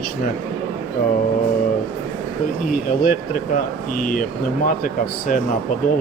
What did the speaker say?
І електрика, і пневматика, все на подол.